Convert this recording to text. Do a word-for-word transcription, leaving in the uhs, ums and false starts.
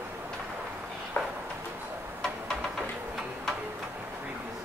Exhibit A is a previous.